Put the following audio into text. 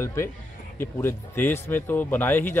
पे ये पूरे देश में तो बनाए ही।